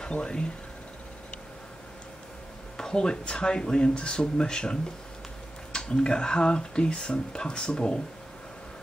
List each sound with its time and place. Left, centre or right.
0.1 s speech: left
2.8 s speech: centre